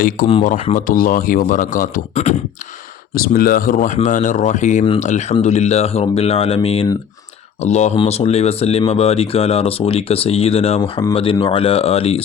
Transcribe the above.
അലൈക്കും വറഹ്മത്തുള്ളാഹി വബറകാതുഹു. ബിസ്മില്ലാഹിർ റഹ്മാനിർ റഹീം. അൽഹംദുലില്ലാഹി റബ്ബിൽ ആലമീൻ. അല്ലാഹുമ്മ സ്വല്ലി വസല്ലിം വബാരിക് അലാ റസൂലിക സയ്യിദിനാ മുഹമ്മദിൻ വഅലാ ആലി.